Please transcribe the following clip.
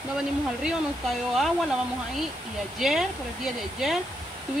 No venimos al río, nos cayó agua, lavamos ahí. Y ayer, por el día de ayer, tuvimos